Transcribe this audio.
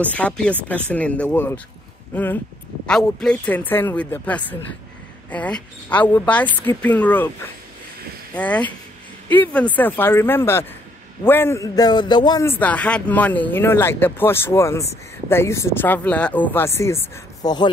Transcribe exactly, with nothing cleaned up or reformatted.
Most happiest person in the world. Mm. I would play ten ten with the person. Eh? I would buy skipping rope. Eh? Even self, I remember when the, the ones that had money, you know, like the posh ones that used to travel overseas for holidays.